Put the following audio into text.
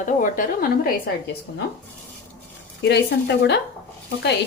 Water మనం rice add చేసుకుందాం. ఈ రైస్ అంతా కూడా ఒక